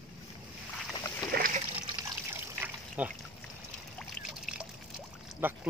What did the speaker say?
Đặc.